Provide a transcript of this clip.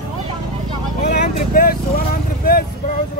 100 peso, 100 peso.